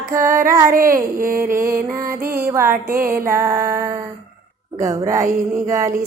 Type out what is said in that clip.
खरा रे ये रे नदी वाटेला. गौराई निघाली.